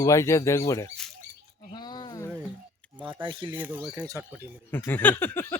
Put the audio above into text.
Dubai যেয়ে দেখবো রে। মাথায় খিলিয়ে দেবো, এখানে ছটপটি মেরে।